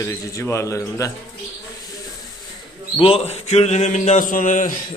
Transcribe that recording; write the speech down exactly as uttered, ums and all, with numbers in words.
Derece civarlarında. Bu kür döneminden sonra.